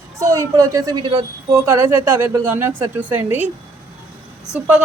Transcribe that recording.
So ఇప్పుడు వచ్చేసి వీటిలో ఫోర్ కలర్స్ అయితే అవైలబుల్గా ఉన్నాయి. ఒకసారి చూసేయండి. సూపర్గా.